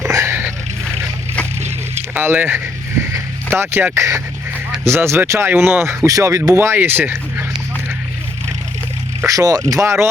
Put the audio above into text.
Але так як зазвичай воно усе відбувається, що 2